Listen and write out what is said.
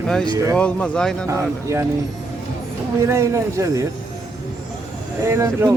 Ha işte diye. Olmaz, aynen öyle. Yani bu bir eğlencedir. Eğlence.